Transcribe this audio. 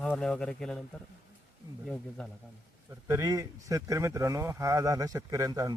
फवारण्या वगैरे केल्यानंतर योग्य झाला काम. तर तरी शेतकरी मित्रांनो, हा झाला शेतकऱ्यांचा अनुभव.